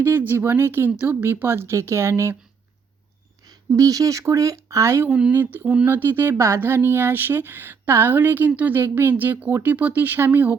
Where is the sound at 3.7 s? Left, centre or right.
Right.